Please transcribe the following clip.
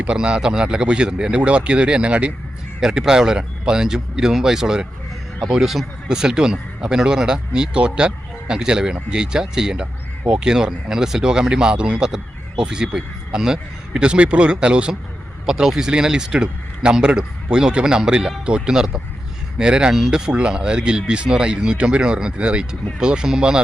ഈ പറഞ്ഞ തമിഴ്നാട്ടിലൊക്കെ പോയി ചെയ്തിട്ടുണ്ട്. എന്റെ കൂടെ വർക്ക് ചെയ്തവർ എന്നെക്കാട്ടി ഇരട്ടി പ്രായമുള്ളവരാണ്, 15ഉം 20ഉം വയസ്സുള്ളവർ. അപ്പോൾ ഒരു ദിവസം റിസൾട്ട് വന്നു. അപ്പോൾ എന്നോട് പറഞ്ഞടാ, നീ തോറ്റാൽ ഞങ്ങൾക്ക് ചിലവ് വേണം, ജയിച്ചാൽ ചെയ്യേണ്ട, ഓക്കെ എന്ന് പറഞ്ഞു. അങ്ങനെ റിസൾട്ട് നോക്കാൻ വേണ്ടി മാതൃഭൂമി പത്ര ഓഫീസിൽ പോയി. അന്ന് പിറ്റേ ദിവസം പേപ്പറിൽ വരും, തലേ ദിവസം പത്ര ഓഫീസിൽ ഇങ്ങനെ ലിസ്റ്റ് ഇടും, നമ്പർ ഇടും. പോയി നോക്കിയപ്പോൾ നമ്പറില്ല, തോറ്റെന്നർത്ഥം. നേരെ 2 ഫുള്ളാണ്. അതായത് ഗിൽബീസ് എന്ന് പറഞ്ഞാൽ 250 രൂപ ഒരെണ്ണത്തിന്റെ റേറ്റ്. 30 വർഷം മുമ്പാണ്.